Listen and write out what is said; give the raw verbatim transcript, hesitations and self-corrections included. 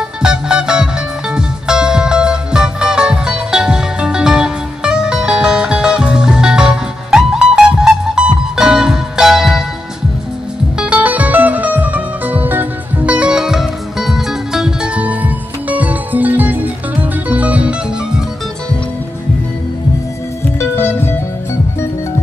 (no speech)